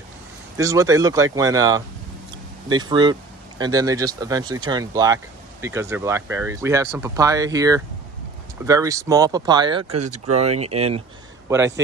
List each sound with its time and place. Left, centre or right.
0.6 s speech: centre